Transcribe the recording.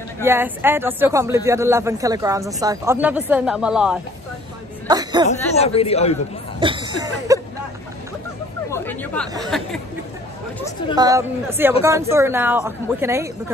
Yes, Ed, I still can't believe you had 11 kilograms of sofa. I've never seen that in my life. I thought I really overpacked. What, in your backpack? So yeah, we're going through now. We can eat because